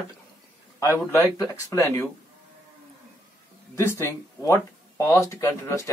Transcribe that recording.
I would like to explain you this thing, what past continuous.